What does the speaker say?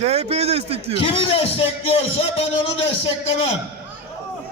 CHP'yi destekliyor. Kimi destekliyorsa ben onu desteklemem.